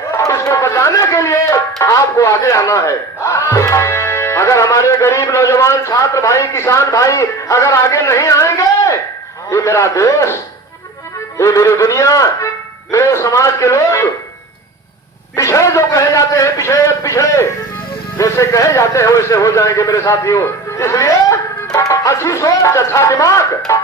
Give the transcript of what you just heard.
इसको बचाने के लिए आपको आगे आना है। अगर हमारे गरीब नौजवान छात्र भाई, किसान भाई अगर आगे नहीं आएंगे, ये मेरा देश, ये मेरी दुनिया, मेरे समाज के लोग पिछड़े जो कहे जाते हैं, पिछड़े पिछड़े जैसे कहे जाते हैं वैसे हो जाएंगे मेरे साथियों। इसलिए अच्छी सोच, अच्छा दिमाग।